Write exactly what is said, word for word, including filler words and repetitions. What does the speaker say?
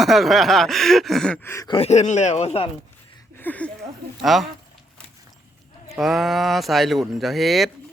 เคยเห็นแล้วว่าซั่น เอา ว่าสายหลุนเจ้าเฮ็ด